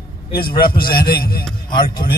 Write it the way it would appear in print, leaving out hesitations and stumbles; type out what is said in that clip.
Is representing our community.